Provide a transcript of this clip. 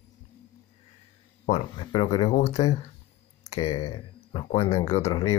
Bueno, espero que les guste, que nos cuenten qué otros libros.